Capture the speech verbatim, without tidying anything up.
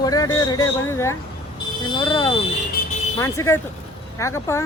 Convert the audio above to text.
ಓಡಾಡಿ ರೆಡಿ ಬಂದಿದೆ. ಇಲ್ಲಿ ನೋಡ್ರ, ಮಾನಸಿಕ ಆಯ್ತು. ಯಾಕಪ್ಪ?